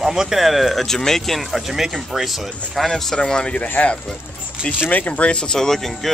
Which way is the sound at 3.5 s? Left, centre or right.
Left.